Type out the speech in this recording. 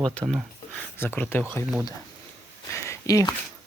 Ну, закрутив, хай буде. І